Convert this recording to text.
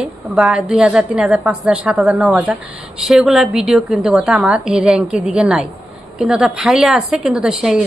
বা 2000, 3000, 5000, 7000, 9000, সেগুলোর ভিডিও কিন্তু কথা আমার এই র্যাঙ্কের দিকে নাই, কিন্তু তা ফাইলে আছে, কিন্তু তো সেই।